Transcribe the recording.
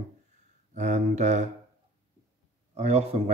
And I often